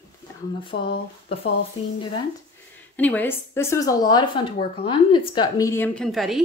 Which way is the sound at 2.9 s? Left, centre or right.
Centre.